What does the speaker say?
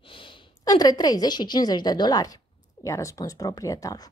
Între 30 și 50 de dolari, i-a răspuns proprietarul.